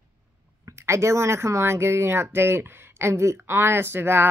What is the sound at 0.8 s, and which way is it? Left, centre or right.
Speech, right.